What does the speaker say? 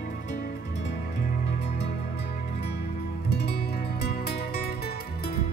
(no speech)